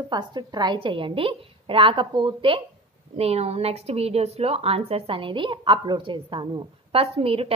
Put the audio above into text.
First try చేయండి. రాకపోతే నేను నెక్స్ట్ వీడియోస్లో ఆన్సర్స్ అనేది అప్లోడ్ చేస్తాను. ఫస్ట్ మీరు.